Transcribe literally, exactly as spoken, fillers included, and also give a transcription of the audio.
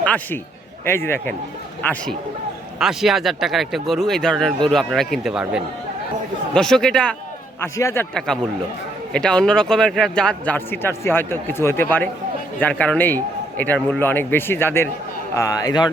আশি। এই যে দেখেন, আশি আশি হাজার টাকার একটা গরু। এই ধরনের গরু আপনারা কিনতে পারবেন। দর্শক, এটা আশি হাজার টাকা মূল্য। এটা অন্যরকম একটা জাত, জার্সি টার্সি হয়তো কিছু হতে পারে, যার কারণেই এটার মূল্য অনেক বেশি। যাদের আহ, এই ধরনের।